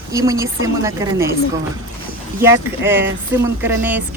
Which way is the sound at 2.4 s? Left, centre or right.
Centre.